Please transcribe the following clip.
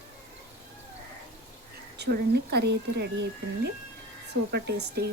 చూడండి, కర్రీ అయితే రెడీ అయిపోయింది. సూపర్ టేస్టీగా.